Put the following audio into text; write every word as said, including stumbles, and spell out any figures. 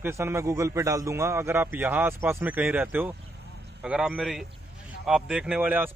Location मैं Google पे डाल दूंगा। अगर आप यहाँ आसपास में कहीं रहते हो, अगर आप मेरे आप देखने वाले आस।